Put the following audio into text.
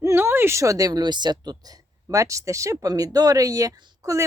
Ну і що дивлюся тут? Бачите, ще помідори є. Коли